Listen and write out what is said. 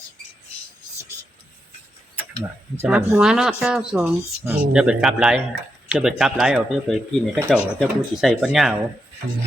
น่ะมันฉะนั้น กลับหัวเนาะ 92 อย่าไปกลับหลาย อย่าไปกลับหลาย เอา อย่าไปกินให้เขาเจ้า เจ้าผู้สิใช้ปัญญาเอา